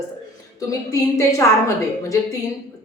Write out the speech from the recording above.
तुम्ही 3 ते 4 मध्ये, म्हणजे 3.